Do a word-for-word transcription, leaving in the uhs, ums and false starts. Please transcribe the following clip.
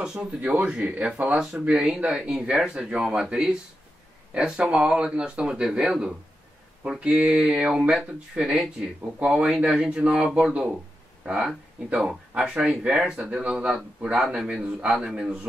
O assunto de hoje é falar sobre ainda a inversa de uma matriz. Essa é uma aula que nós estamos devendo, porque é um método diferente, o qual ainda a gente não abordou, tá? Então, achar a inversa, denotado por A, né, menos, A, né, menos.